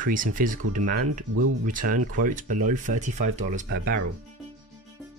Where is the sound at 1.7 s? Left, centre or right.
Right.